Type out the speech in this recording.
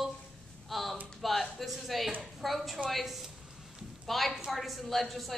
But this is a pro-choice, bipartisan legislative.